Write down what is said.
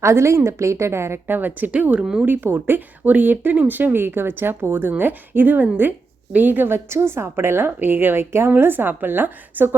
அதில் இந்த பிளேட்டை டைரெக்டாக வச்சுட்டு ஒரு மூடி போட்டு ஒரு 8 நிமிஷம் வேக வச்சா போதுங்க. இது வந்து வேக வச்சும் சாப்பிடலாம், வேக வைக்காமலும் சாப்பிட்லாம். ஸோ.